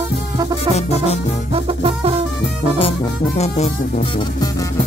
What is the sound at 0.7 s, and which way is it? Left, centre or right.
Music, left.